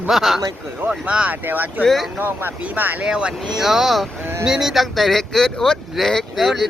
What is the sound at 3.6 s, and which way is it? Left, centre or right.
Speech, centre.